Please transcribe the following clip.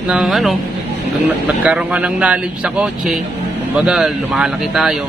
Ng ano, hanggang nagkaroon ka ng knowledge sa kotse, kumbaga lumalaki tayo.